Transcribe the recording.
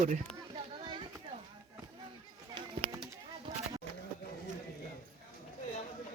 করে।